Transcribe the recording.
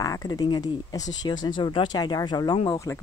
Taken, de dingen die essentieel zijn, zodat jij daar zo lang mogelijk